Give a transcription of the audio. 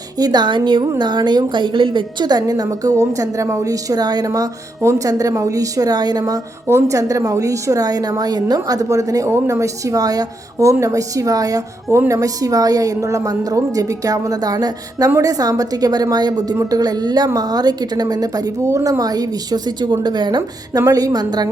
ഈ ധാന്യവും നാണയവും കൈകളിൽ വെച്ചു തന്നെ നമുക്ക് ഓം ചന്ദ്രമൗലീശ്വരായ നമ, ഓം ചന്ദ്രമൗലീശ്വരായ നമ, ഓം ചന്ദ്രമൗലീശ്വരായ നമ എന്നും അതുപോലെ തന്നെ ഓം നമഃ ശിവായ, ഓം നമഃ ശിവായ, ഓം നമഃ ശിവായ എന്നുള്ള മന്ത്രവും ജപിക്കാവുന്നതാണ്. നമ്മുടെ സാമ്പത്തികപരമായ ബുദ്ധിമുട്ടുകളെല്ലാം മാറിക്കിട്ടണമെന്ന് പരിപൂർണമായി വിശ്വസിച്ചുകൊണ്ട് വേണം നമ്മൾ ഈ മന്ത്രങ്ങൾ.